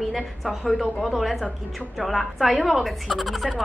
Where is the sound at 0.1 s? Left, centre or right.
Centre.